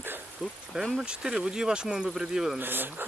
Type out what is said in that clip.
Тут? М04, водій вашому ми пред'явили на вимогу.